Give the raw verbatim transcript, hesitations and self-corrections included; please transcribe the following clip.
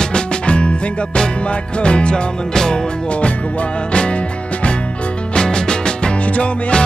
Think I'll put my coat on and go and walk a while. She told me.